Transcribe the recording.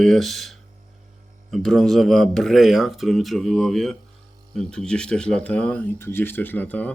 Jest brązowa breja, którą jutro wyłowię. Tu gdzieś też lata i tu gdzieś też lata.